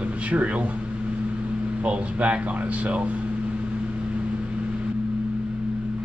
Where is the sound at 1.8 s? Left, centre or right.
Right.